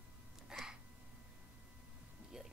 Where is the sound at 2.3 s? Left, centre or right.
Centre.